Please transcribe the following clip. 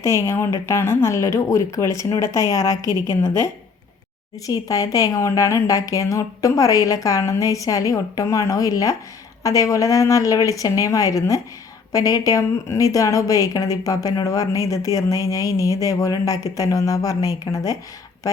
തേങ്ങ കൊണ്ടിട്ടാണ് നല്ലൊരു ഉരുക്ക് വെളിച്ചെണ്ണ ഇവിടെ തയ്യാറാക്കിയിരിക്കുന്നത്. ഇത് ചീത്തായ തേങ്ങ കൊണ്ടാണ് ഉണ്ടാക്കിയതെന്ന് ഒട്ടും പറയില്ല. കാരണം എന്ന് വെച്ചാൽ ഒട്ടും മണവും ഇല്ല, അതേപോലെ തന്നെ നല്ല വെളിച്ചെണ്ണയുമായിരുന്നു. അപ്പോൾ എന്റെ കെട്ടിയവൻ ഇതാണ് ഉപയോഗിക്കണത്. ഇപ്പം അപ്പം എന്നോട് പറഞ്ഞ് ഇത് തീർന്നു കഴിഞ്ഞാൽ ഇനി ഇതേപോലെ ഉണ്ടാക്കി തന്നെ എന്നാണ് പറഞ്ഞേക്കണത്. അപ്പോൾ.